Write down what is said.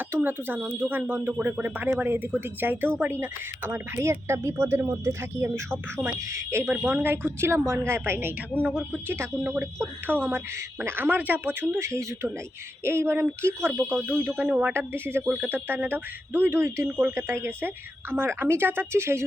আর তোমরা তো জানো আমি দোকান বন্ধ করে করে বারে বারে এদিক ওদিক যাইতেও পারি না, আমার ভারী একটা বিপদের মধ্যে থাকি আমি সব সময়। এইবার বনগাঁয় খুঁজছিলাম, বনগাঁয় পাই নাই, ঠাকুরনগর খুঁজছি, ঠাকুরনগরে কোথাও আমার মানে আমার যা পছন্দ সেই জুতো নাই। এইবার আমি কী করবো কাউ, দুই দোকানে অর্ডার দিছি যে কলকাতার টানে দাও, দুই দুই দিন কলকাতায় গেছে, আমি যা চাচ্ছি সেই।